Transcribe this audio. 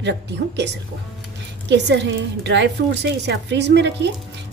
रखती हूँ केसर को। केसर है, ड्राई फ्रूट्स है, इसे आप फ्रीज में रखिए।